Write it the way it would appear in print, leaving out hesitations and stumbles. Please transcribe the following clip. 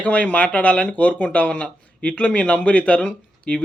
ఏకమై మాట్లాడాలని కోరుకుంటా ఉన్నా. ఇట్లు మీ నంబూరి తరుణ్. ఈ.